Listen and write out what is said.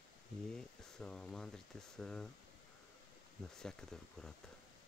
И саламандрите са навсякъде в гората.